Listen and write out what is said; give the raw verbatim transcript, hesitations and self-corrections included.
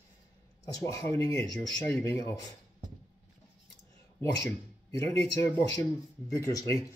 That's what honing is, you're shaving it off. Wash them. You don't need to wash them vigorously.